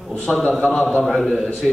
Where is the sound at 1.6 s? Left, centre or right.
Centre.